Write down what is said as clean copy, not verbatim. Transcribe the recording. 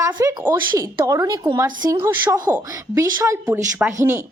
Traffic OC তরণী Kumar সিংহ সহ বিশাল police বাহিনী।